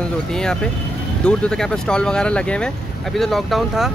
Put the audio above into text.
होती हैं यहाँ पे। दूर दूर तक यहाँ पे स्टॉल वगैरह लगे हुए हैं। अभी तो लॉकडाउन था।